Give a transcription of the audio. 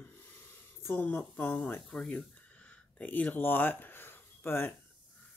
Full mukbang, like where they eat a lot, but.